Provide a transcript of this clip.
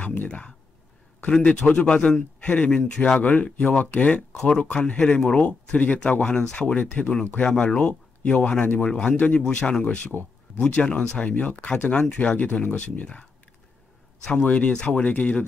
합니다. 그런데 저주받은 헤렘인 죄악을 여호와께 거룩한 헤렘으로 드리겠다고 하는 사울의 태도는 그야말로 여호와 하나님을 완전히 무시하는 것이고 무지한 언사이며 가증한 죄악이 되는 것입니다. 사무엘이 사울에게 이르되